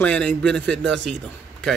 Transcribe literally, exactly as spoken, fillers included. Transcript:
Plan ain't benefiting us either. Okay.